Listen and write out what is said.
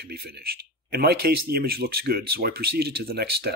Can be finished. In my case, the image looks good, so I proceeded to the next step.